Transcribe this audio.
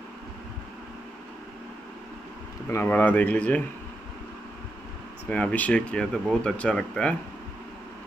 कितना बड़ा देख लीजिए। इसमें अभिषेक किया तो बहुत अच्छा लगता है।